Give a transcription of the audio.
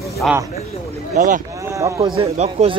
Ah, baba bakoze.